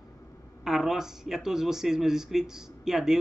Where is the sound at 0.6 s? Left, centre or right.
Centre.